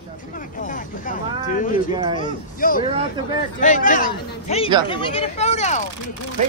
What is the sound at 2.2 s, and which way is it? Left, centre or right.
Speech, left.